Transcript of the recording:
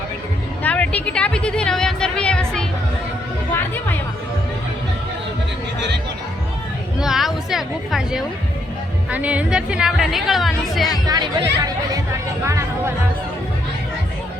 તો આપણે ટિકિટ આપી દીધી ને હવે અંદર બી આવ્યા છીએ. જો આવું છે ગુફા જેવું અને અંદરથી ને આપણે નીકળવાનું છે. તાણી ભલે તાણી ભલે, તાણી બાણાનો અવાજ આવશે.